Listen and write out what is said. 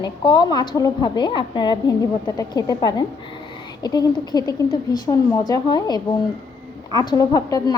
কম আঠালোভাবে আপনারা ভেন্ডি ভর্তাটা খেতে পারেন। এটা কিন্তু খেতে কিন্তু ভীষণ মজা হয় এবং আঠালো ভাবটা না।